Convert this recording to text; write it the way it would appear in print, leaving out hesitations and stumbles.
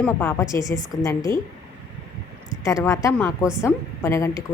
మా పాప చేసేసుకుందండి. తర్వాత మా కోసం పొనగంటి కూర.